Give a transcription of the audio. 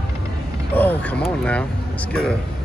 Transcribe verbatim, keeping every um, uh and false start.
Oh, come on now. Let's get a.